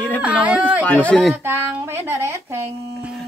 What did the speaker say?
Ải ơi, ꞌsịn ꞌnị. Cang bến đa đét kheng.